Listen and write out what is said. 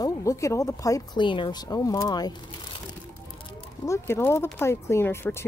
Oh, look at all the pipe cleaners. Oh my. Look at all the pipe cleaners for